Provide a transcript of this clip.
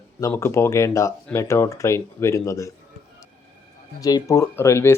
നമുക്ക് പോകേണ്ട metro train വരുന്നത്. ജയ്പൂർ റെയിൽവേ.